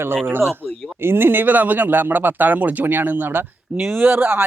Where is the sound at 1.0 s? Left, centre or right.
Right.